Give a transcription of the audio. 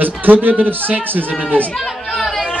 There could be a bit of sexism in this.